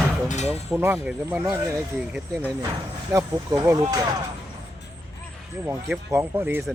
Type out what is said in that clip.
ตมหลวงผู้นอนก็จะมานอนจังได๋สิเฮ็ดจังได๋นี่ แล้วปลุกก็บ่ลุกอะ อยู่หม่องเก็บของพอดี